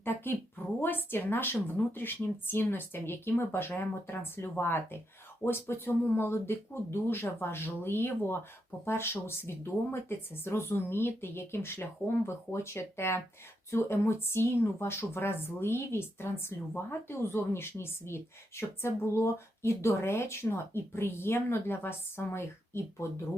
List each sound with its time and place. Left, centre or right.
0.0 s a woman's voice: left